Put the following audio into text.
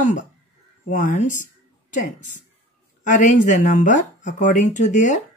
Number ones, tens. Arrange the number according to their